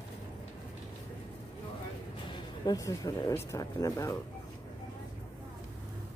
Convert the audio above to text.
This is what I was talking about.